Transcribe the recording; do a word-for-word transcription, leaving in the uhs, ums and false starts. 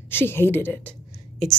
She hated it. Its